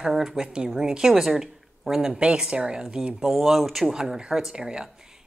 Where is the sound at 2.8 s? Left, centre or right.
Centre.